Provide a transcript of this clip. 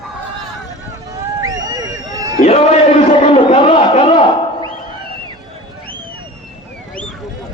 25 సెకండ్లు. కర్ర కర్ర.